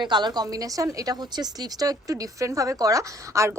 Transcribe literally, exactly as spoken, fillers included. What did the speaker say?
Colour combination, এটা হচ্ছে স্লিভসটা একটু ডিফারেন্ট ভাবে করা আর।